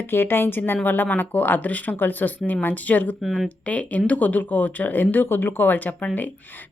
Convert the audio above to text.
కేటాయించిన దానివల్ల మనకు అదృష్టం కలిసి వస్తుంది, మంచి జరుగుతుందంటే ఎందుకు వదులుకోవచ్చు, ఎందుకు వదులుకోవాలి చెప్పండి.